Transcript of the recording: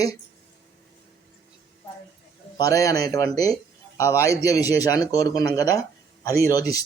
పరై అనేటువంటి ఆ వాయిద్య విశేషాన్ని కోరుకున్నాం కదా, అది ఈరోజు.